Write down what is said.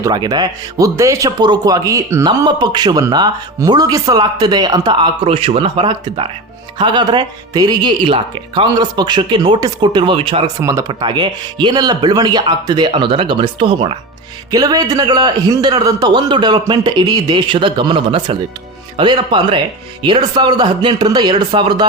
ಎದುರಾಗಿದೆ. ಉದ್ದೇಶಪೂರ್ವಕವಾಗಿ ನಮ್ಮ ಪಕ್ಷವನ್ನ ಮುಳುಗಿಸಲಾಗ್ತಿದೆ ಅಂತ ಆಕ್ರೋಶವನ್ನು ಹೊರಹಾಕ್ತಿದ್ದಾರೆ. ಹಾಗಾದ್ರೆ ತೆರಿಗೆ ಇಲಾಖೆ ಕಾಂಗ್ರೆಸ್ ಪಕ್ಷಕ್ಕೆ ನೋಟಿಸ್ ಕೊಟ್ಟಿರುವ ವಿಚಾರಕ್ಕೆ ಸಂಬಂಧಪಟ್ಟ ಹಾಗೆ ಏನೆಲ್ಲ ಬೆಳವಣಿಗೆ ಆಗ್ತಿದೆ ಅನ್ನೋದನ್ನ ಗಮನಿಸ್ತಾ ಹೋಗೋಣ. ಕೆಲವೇ ದಿನಗಳ ಹಿಂದೆ ನಡೆದಂತ ಒಂದು ಡೆವಲಪ್ಮೆಂಟ್ ಇಡೀ ದೇಶದ ಗಮನವನ್ನು ಸೆಳೆದಿತ್ತು. ಅದೇನಪ್ಪಾ ಅಂದ್ರೆ, 2018ರಿಂದ ಎರಡ್ ಸಾವಿರದ